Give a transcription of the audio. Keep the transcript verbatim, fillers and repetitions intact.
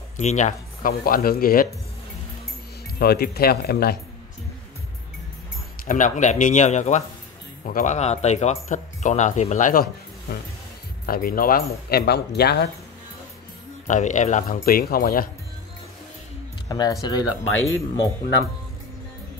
Nghe nhạc không có ảnh hưởng gì hết. Rồi tiếp theo em này, em nào cũng đẹp như nhau nha các bác. Còn các bác tùy các bác thích con nào thì mình lấy thôi. Ừ. Tại vì nó bán một, em bán một giá hết. Tại vì em làm hàng tuyển không rồi nha. Em này series là bảy một năm.